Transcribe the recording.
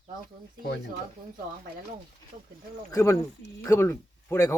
204 202 ไปแล้วลง ลงขึ้นเทิงลง คือมันผู้ใดเขา